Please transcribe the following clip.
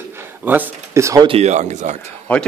Was ist heute hier angesagt? Heute